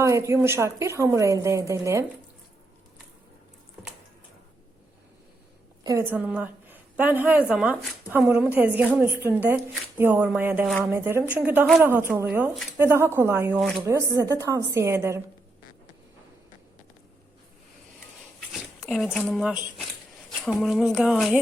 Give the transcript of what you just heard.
Gayet yumuşak bir hamur elde edelim. Evet hanımlar, ben her zaman hamurumu tezgahın üstünde yoğurmaya devam ederim. Çünkü daha rahat oluyor ve daha kolay yoğruluyor. Size de tavsiye ederim. Evet hanımlar, hamurumuz gayet